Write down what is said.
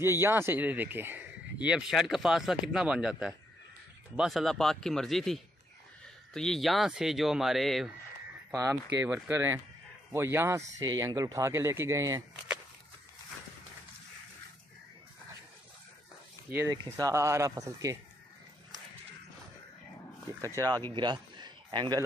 ये यहाँ से ये देखें, ये अब शेड का फासला कितना बन जाता है। तो बस अल्लाह पाक की मर्ज़ी थी। तो ये यहाँ से जो हमारे फार्म के वर्कर हैं वो यहाँ से एंगल उठा के लेके गए हैं। ये देखें सारा फसल के ये कचरा आगे गिरा, एंगल।